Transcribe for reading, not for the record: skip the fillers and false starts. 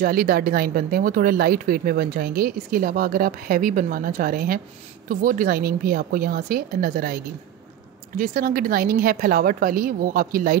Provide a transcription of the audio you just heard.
जालीदार डिज़ाइन बनते हैं वो थोड़े लाइट वेट में बन जाएंगे। इसके अलावा अगर आप हैवी बनवाना चाह रहे हैं तो वो डिज़ाइनिंग भी आपको यहाँ से नज़र आएगी। जिस तरह की डिज़ाइनिंग है फैलावट वाली वो आपकी लाइट।